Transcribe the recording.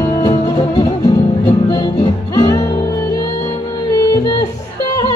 Then I wouldn't leave a